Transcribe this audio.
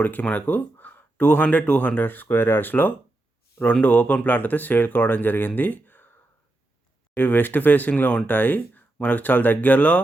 మనకు 200 200 స్క్వేర్ యార్డ్స్లో రెండు ఓపెన్ ప్లాట్లు అయితే సేల్ కావడం జరిగింది. ఇవి వెస్ట్ ఫేసింగ్లో ఉంటాయి. మనకు చాలా దగ్గరలో.